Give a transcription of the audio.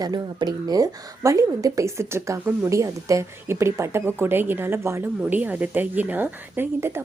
அப்படின்னு வழி வந்து பேசிட்டு இருக்காங்க. முடியாது, இப்படிப்பட்டவ கூட என்னால் வாழ முடியாது, ஏன்னா நான் இந்த